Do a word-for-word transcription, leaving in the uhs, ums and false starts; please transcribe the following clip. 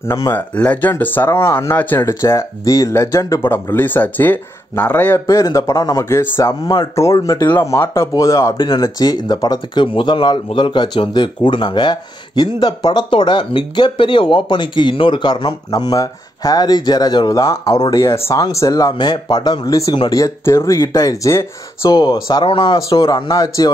நம்ம லெஜண்ட் சரவணா அண்ணாச்சி நடித்த தி லெஜண்ட் படம் ரிலீஸ் ஆச்சு. நிறைய பேர் இந்த படம் நமக்கு செம்ம ட்ரோல் மெட்டீரியலாக மாட்ட போகுது அப்படின்னு நினச்சி இந்த படத்துக்கு முதல் நாள் முதல் காட்சி வந்து கூடுனாங்க. இந்த படத்தோட மிகப்பெரிய ஓப்பனிங்க்கு இன்னொரு காரணம் நம்ம ஹாரிஸ் ஜெயராஜ் அவர்கள் தான். அவருடைய சாங்ஸ் எல்லாமே படம் ரிலீஸுக்கு முன்னாடியே தெரு ஹிட் ஆயிடுச்சு. ஸோ சரவணா ஸ்டோர் அண்ணாச்சி.